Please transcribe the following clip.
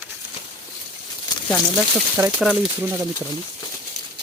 चॅनलला सबस्क्राईब करायला विसरू नका मित्रांनो.